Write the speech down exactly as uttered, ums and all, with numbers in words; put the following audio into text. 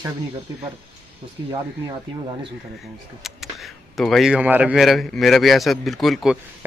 भी नहीं करती, पर उसकी याद इतनी आती है, मैं गाने सुनता रहता हूँ उसके। तो वही हमारा भी, मेरा मेरा भी ऐसा बिल्कुल को।